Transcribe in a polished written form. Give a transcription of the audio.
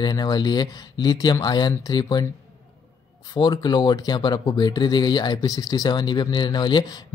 रहने वाली है। Lithium ion 3.4 kilowatt की यहाँ पर आपको बैटरी दी गई है। IP67 ये भी अपनी रहने वाली है।